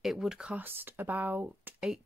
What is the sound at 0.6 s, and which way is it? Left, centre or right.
Speech, right.